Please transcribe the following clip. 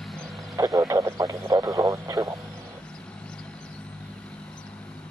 Take traffic Mike Yankee Delta is holding 31.